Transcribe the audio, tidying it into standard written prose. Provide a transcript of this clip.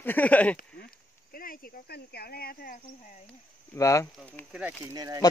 Cái này chỉ có cần kéo le thôi à, không phải ấy. Vâng. Cái này chỉ này.